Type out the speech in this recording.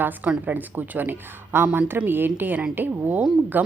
రాసుకోండి ఫ్రెండ్స్ కూర్చొని. ఆ మంత్రం ఏంటి అని అంటే ఓం గం.